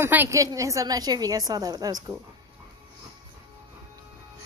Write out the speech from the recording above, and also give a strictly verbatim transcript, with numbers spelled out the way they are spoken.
My goodness, I'm not sure if you guys saw that, but that was cool.